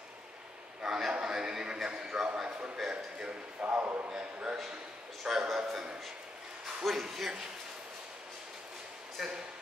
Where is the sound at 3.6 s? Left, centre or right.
Right.